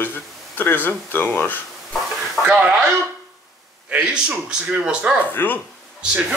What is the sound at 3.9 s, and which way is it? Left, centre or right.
A man's voice, centre.